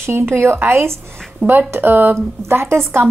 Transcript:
Sheen to your eyes, but that is